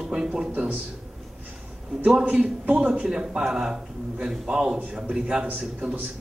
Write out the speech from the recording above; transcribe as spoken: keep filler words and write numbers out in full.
Com a importância. Então, aquele, todo aquele aparato no Garibaldi, a brigada cercando a cidade,